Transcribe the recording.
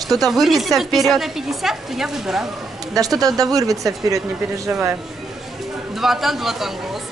Что-то вырвется вперед. 50 на 50, то я выбираю. Да что-то да вырвется вперед, не переживай. Два там, два там голос.